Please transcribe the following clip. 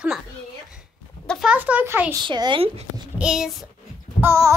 Come on. The first location is our